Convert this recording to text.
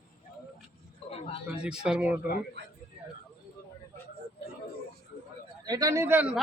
Gixxer monotone. এটা নিয়ে দেন।